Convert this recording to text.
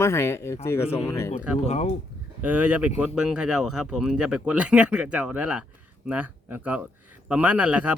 มาให้ FC ก็ส่งมาให้ กด ครับผม ดูเขา เอออย่าไปกดเบิ้งเขาเจ้าครับ ผมอย่าไปกดรายงานกับเจ้าได้ล่ะนะก็ประมาณนั้นแหละครับ